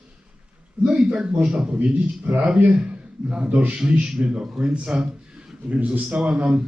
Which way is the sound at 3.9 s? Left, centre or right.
Right.